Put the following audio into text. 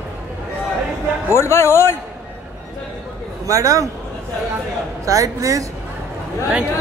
Hold भाई hold. Madam side please. Thank you.